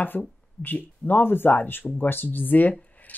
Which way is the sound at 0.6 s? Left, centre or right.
Left.